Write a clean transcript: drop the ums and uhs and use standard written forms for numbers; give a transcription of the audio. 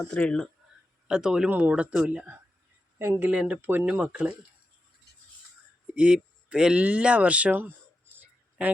മാത്രമേ ഉള്ളൂ. അത് തോലും മൂടത്തുമില്ല. എങ്കിലും എന്റെ പൊന്നു മക്കൾ ഈ എല്ലാ വർഷവും.